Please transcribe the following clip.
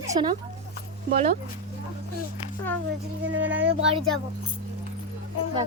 না বলো। আমি বাড়ি যাবো।